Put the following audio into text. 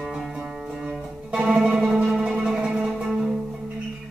(no speech)